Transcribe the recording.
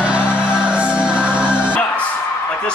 Nuts. Like this.